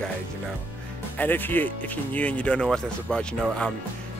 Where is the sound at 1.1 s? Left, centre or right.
Left.